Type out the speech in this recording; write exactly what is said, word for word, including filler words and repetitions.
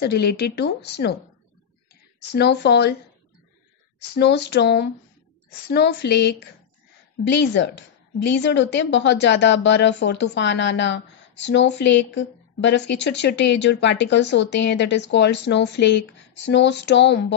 Related to snow. Snowfall, snowstorm, snowflake, blizzard. Blizzard होते हैं बहुत ज़्यादा बर्फ़ और तूफान आना। स्नोफ्लेक बर्फ़ के छोटे छोटे जो पार्टिकल्स होते हैं, that is called snowflake. Snowstorm.